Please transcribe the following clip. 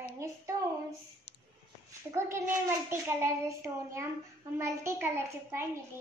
Stones. देखो कितने multi colour stone है, हम मल्टी कलर चिपकाएंगे।